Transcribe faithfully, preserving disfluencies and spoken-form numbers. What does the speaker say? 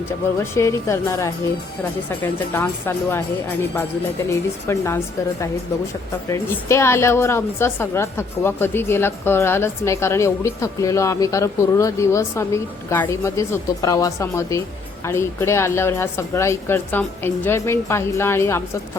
तुमच्याबरोबर शेअरही करणार आहे. तर असे सगळ्यांचा डान्स चालू आहे आणि बाजूला त्या लेडीज पण डान्स करत आहेत, बघू शकता फ्रेंड्स. इथे आल्यावर आमचा सगळा थकवा कधी गेला कळालंच नाही, कारण एवढी थकलेलो आम्ही, कारण पूर्ण दिवस आम्ही गाडीमध्येच होतो प्रवासामध्ये. आणि इकडे आल्यावर ह्या सगळा इकडचा एन्जॉयमेंट पाहिला आणि आमचा.